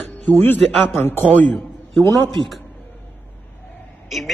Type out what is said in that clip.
He will use the app and call you. He will not pick.